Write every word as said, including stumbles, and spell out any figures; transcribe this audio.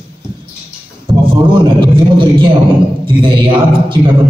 Που αφορούν το Δήμο Τρικκαίων, τη ΔΕΥΑΤ και κατά